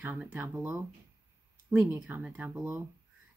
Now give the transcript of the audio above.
Comment down below. Leave me a comment down below.